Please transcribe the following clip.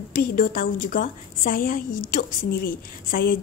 Lebih 2 tahun juga saya hidup sendiri. Saya